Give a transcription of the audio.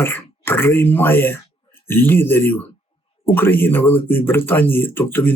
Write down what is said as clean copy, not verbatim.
Приймає лідерів України, Великої Британії, тобто він.